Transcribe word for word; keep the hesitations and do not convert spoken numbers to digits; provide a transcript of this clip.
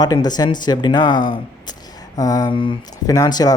In the sense எப்படின்னா, ஃபினான்ஷியலாக.